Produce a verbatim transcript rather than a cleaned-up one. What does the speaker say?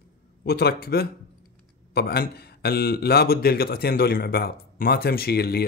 وتركبه. طبعا لابد القطعتين ذولي مع بعض، ما تمشي اللي.